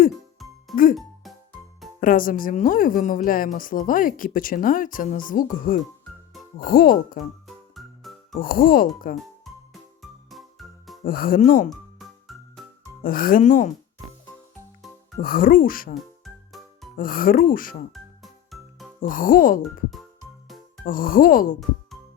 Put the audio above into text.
Г. Разом зі мною вимовляємо слова, які починаються на звук Г. Голка. Голка. Гном. Гном. Груша. Груша. Голуб. Голуб.